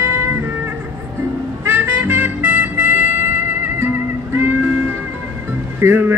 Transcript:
If